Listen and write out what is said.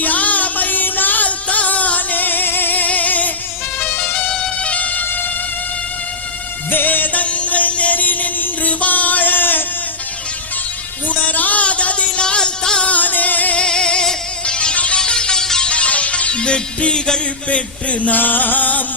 அறியாமையினால் தானே வேதங்கள் நெறி நின்று வாழ உணராததினால் தானே வெற்றிகள் பெற்று நாம்.